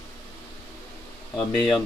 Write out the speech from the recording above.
Ah merde.